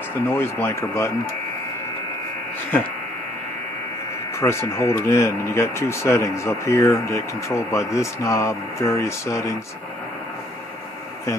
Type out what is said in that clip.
The Noiseblanker button. Press and hold it in, and you got two settings up here that are controlled by this knob, various settings, and